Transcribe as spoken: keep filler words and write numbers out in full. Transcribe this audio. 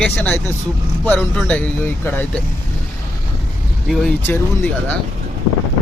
Location అయితే super ఉంటుండే. ఇగో ఇక్కడ అయితే ఇగో ఈ చెరువు ఉంది కదా.